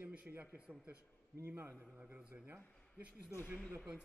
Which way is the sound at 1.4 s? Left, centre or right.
Right.